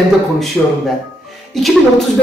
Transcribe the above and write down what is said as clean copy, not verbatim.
Konuşuyorum ben. 2035.